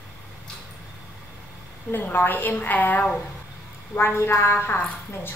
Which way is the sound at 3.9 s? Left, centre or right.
Left.